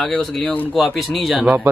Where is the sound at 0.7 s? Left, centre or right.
Centre.